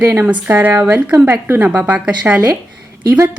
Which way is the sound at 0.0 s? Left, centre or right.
Right.